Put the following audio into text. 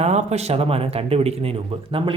ലാഭശതമാനം കണ്ടുപിടിക്കുന്നതിന് മുമ്പ് നമ്മൾ